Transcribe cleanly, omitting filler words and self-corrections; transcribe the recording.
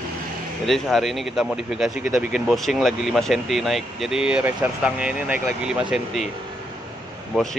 Jadi hari ini kita modifikasi, kita bikin bossing lagi 5 cm naik. Jadi riser stangnya ini naik lagi 5 cm.